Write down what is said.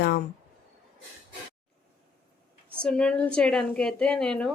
సున్నుండలు చేయడానికి అయితే నేను.